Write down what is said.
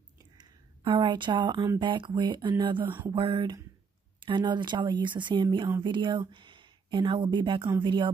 All right, y'all, I'm back with another word. I know that y'all are used to seeing me on video, and I will be back on video.